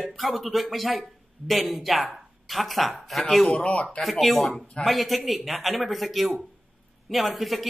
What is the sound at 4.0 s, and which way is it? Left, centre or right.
Speech, centre.